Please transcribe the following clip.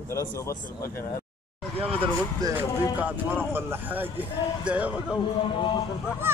خلاص ظبطت المكنه. ياما ده أنا قلت في قاعة فرح ولا حاجة، ده ياما جو.